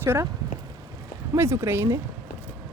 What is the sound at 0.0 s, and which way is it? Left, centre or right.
Speech, right.